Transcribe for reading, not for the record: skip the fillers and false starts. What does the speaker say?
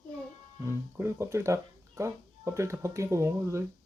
응. 응, 그래, 껍질 다 까? 껍질 다 벗기고 먹어도 돼.